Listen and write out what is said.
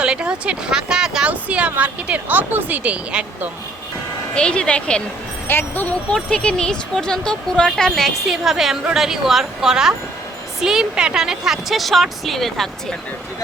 এটা হচ্ছে ঢাকা গাউসিয়া মার্কেটের অপোজিটেই একদম। এই যে দেখেন, একদম উপর থেকে নিচ পর্যন্ত পুরোটা ম্যাক্সি এভাবে এমব্রয়ডারি ওয়ার্ক করা, স্লিম প্যাটার্নে থাকছে, শর্ট স্লিভে থাকছে। ঠিক।